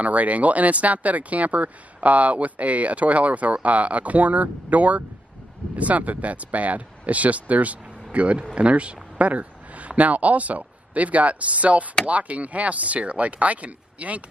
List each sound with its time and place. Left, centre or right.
0.0 s speech: right